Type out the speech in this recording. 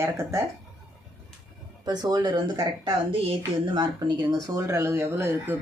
இறக்கத்தை. இப்போ ஷோல்டர் வந்து கரெக்டாக வந்து ஏற்றி வந்து மார்க் பண்ணிக்கிறோங்க. ஷோல்டர் அளவு எவ்வளோ இருக்குது.